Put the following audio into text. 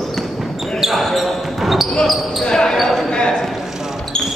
Good shot, Caleb.